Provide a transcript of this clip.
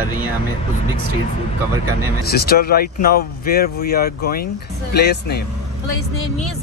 रही हैं हमें Uzbek street food cover करने में। Sister, right now where we are going? Place name? Place name is